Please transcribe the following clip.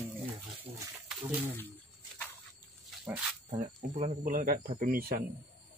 Iya, batu. Banyak kumpulan-kumpulan kayak batu nisan.